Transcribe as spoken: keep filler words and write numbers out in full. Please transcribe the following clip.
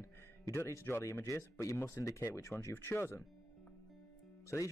You don't need to draw the images, but you must indicate which ones you've chosen. So these